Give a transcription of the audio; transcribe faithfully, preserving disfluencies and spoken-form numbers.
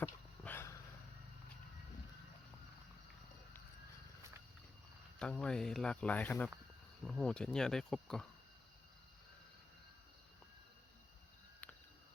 ครับ ตั้งไว้หลากหลายขนาดโอ้โหจะเนี่ยได้ครบก่อน